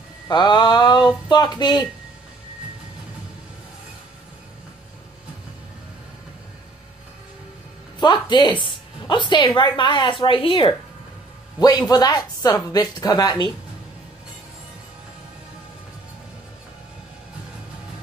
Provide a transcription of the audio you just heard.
Oh, fuck me! Fuck this! I'm staying right my ass right here! Waiting for that son of a bitch to come at me.